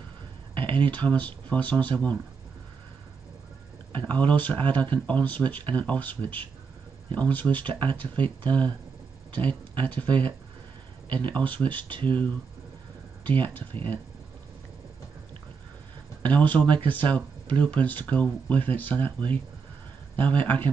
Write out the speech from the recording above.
at any time for as long as I want. And I will also add like an on switch and an off switch. The on switch to activate it, and the off switch to deactivate it. And I also make a set of blueprints to go with it, so that way I can